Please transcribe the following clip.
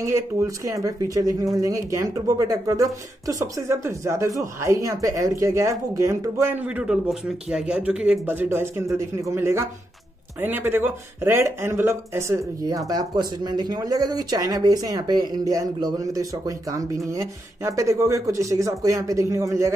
Tools के यहाँ pay feature देखने को मिल जाएंगे। गेम टर्बो पे टैप कर दो तो सबसे ज्यादा जो हाई यहाँ पे ऐड किया गया है वो game turbo and video tool box में किया गया है, जो कि एक बजट डिवाइस के अंदर देखने को मिलेगा। एंड यहाँ पे देखो रेड एनवेलप ऐसे ये यहाँ पे आपको असेसमेंट देखने को मिल जाएगा, जो कि चाइना बेस है। यहाँ पे India and global में तो इसका कोई काम भी नहीं है। यहाँ पे देखोगे कुछ इसी के साथ आपको यहाँ पे देखने को मिल जाएगा।